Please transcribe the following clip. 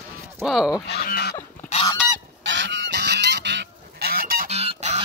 Whoa.